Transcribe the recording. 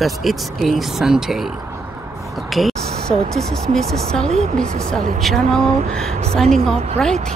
Because it's a Sunday. Okay, so this is Mrs. Sally, Mrs. Sally channel, signing off right.